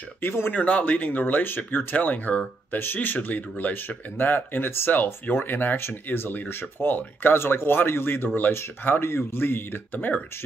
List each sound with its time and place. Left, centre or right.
0.2 s speech: left